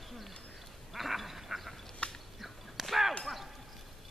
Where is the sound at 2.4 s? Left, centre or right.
Centre.